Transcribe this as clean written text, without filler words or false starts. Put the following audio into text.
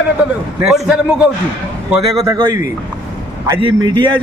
ଓଡ଼ିଶାରେ ମୁଁ କହୁଛି। ପଦେ କଥା କହିବି, ଆଜି ମିଡ଼ିଆ।